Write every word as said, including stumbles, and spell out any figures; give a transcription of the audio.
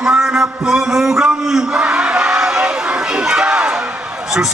പൂമുഖം.